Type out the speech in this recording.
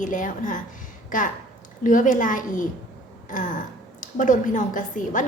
แล้วนะคะกะเหลือเวลาอีก บ่โดนพี่น้องกะสิวัน